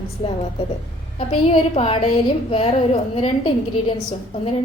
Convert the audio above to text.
മനസ്സിലാവാത്തത്. അപ്പോൾ ഈ ഒരു പാടയിലും വേറെ ഒരു ഒന്ന് രണ്ട് ഇൻഗ്രീഡിയൻസും ഒന്ന് രണ്ട്.